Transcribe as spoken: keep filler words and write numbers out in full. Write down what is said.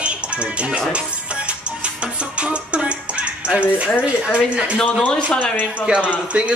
I really, I really, I really, no, the only song I rate from. uh, Yeah, but the thing is.